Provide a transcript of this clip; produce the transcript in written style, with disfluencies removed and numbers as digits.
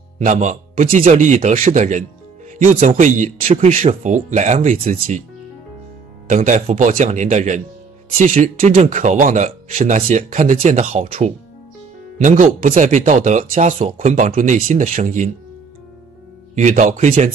那么，不计较利益得失的人，又怎会以吃亏是福来安慰自己？等待福报降临的人，其实真正渴望的是那些看得见的好处，能够不再被道德枷锁捆绑住内心的声音。遇到亏欠。